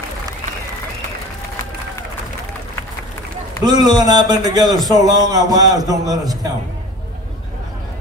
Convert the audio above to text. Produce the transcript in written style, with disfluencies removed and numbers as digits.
Blue Lou and I have been together so long, our wives don't let us count.